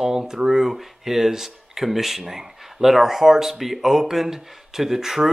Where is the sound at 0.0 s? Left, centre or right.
Centre.